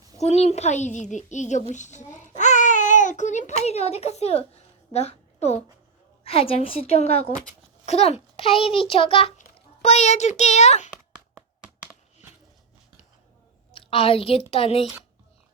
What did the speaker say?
군인 파이리를 이겨보시죠. 아, 군인 파이리 어디 갔어요? 나 또 화장실 좀 가고. 그럼 파이리 저가 보여줄게요. 알겠다네.